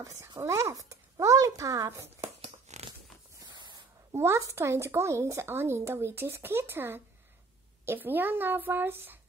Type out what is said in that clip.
Left, lollipops. What strange goings on in the witch's kitchen? If you're nervous,